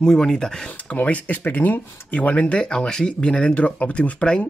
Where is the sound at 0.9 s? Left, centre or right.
Left.